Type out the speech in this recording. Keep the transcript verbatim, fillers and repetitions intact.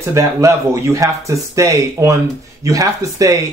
To that level, you have to stay on, you have to stay.